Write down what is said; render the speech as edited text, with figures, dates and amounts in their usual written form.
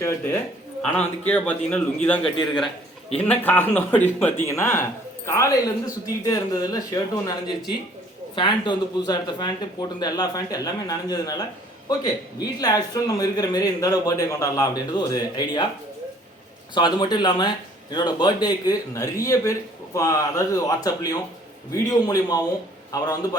Shirt. ஆனால் வந்து கீழே பார்த்தீங்கன்னா லுங்கி தான் கட்டியிருக்கிறேன். என்ன காரணம் அப்படின்னு பார்த்தீங்கன்னா, காலையிலேருந்து சுற்றிக்கிட்டே இருந்ததில் ஷர்ட்டும் நனைஞ்சிருச்சு, ஃபேண்ட்டு வந்து புதுசாக எடுத்த ஃபேண்ட்டு போட்டிருந்த எல்லா ஃபேண்ட்டும் எல்லாமே நனைஞ்சதுனால ஓகே வீட்டில் ஆக்சுவல் நம்ம இருக்கிற மாரி இந்த தடவை பர்த்டே கொண்டாடலாம் அப்படின்றது ஒரு ஐடியா. ஸோ அது மட்டும் இல்லாமல் என்னோடய பர்த்டேக்கு நிறைய பேர் அதாவது வாட்ஸ்அப்லேயும் வீடியோ மூலியமாகவும் அப்புறம் வந்து.